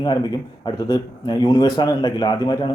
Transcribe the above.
ആരംഭിക്കും. അടുത്തത് യൂണിവേഴ്സാണ് ഉണ്ടാക്കിയത്. ആദ്യമായിട്ടാണ്.